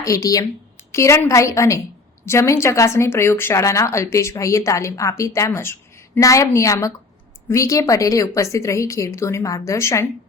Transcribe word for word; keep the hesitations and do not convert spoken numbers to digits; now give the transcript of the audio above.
ATM Kiranbhai અને જમીન ચકાસણી પ્રયોગશાળાના અલ્પેશભાઈએ તાલીમ આપી તેમજ નાયબ નિયામક વી કે પટેલે ઉપસ્થિત રહી ખેડૂતોને માર્ગદર્શન.